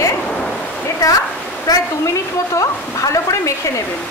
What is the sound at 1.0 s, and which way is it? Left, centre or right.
Speech, left.